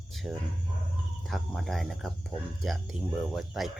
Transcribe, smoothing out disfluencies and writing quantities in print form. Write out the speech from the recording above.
เชิญ ทักมาได้นะครับ ผมจะทิ้งเบอร์ไว้ใต้